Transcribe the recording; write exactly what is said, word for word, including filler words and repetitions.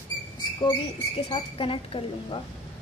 इसको भी इसके साथ कनेक्ट कर लूँगा।